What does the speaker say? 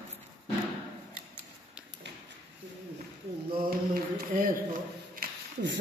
Name zî esto.